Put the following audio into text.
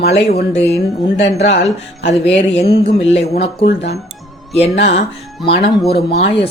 மலை ஒன்று உண்டென்றால் அது வேறு எங்கும் இல்லை, உனக்குள் தான். ஏன்னா மனம் ஒரு மாய.